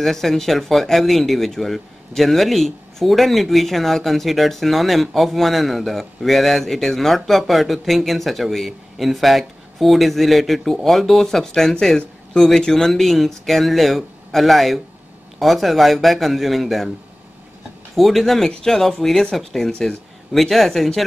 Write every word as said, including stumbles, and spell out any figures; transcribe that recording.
Essential for every individual. Generally, food and nutrition are considered synonym of one another, whereas it is not proper to think in such a way. In fact, food is related to all those substances through which human beings can live alive or survive by consuming them. Food is a mixture of various substances which are essential.